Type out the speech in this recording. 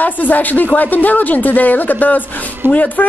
Is actually quite intelligent today. Look at those weird fur.